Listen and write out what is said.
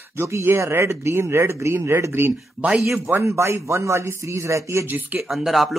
जो कि ये है red green red green red green. भाई ये 1 बाई 1 वाली सीरीज रहती है जिसके अंदर आप लोग।